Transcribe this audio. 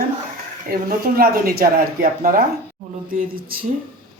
নতুন রাঁধুনি যারা আর কি, আপনারা হলুদ দিয়ে দিচ্ছি।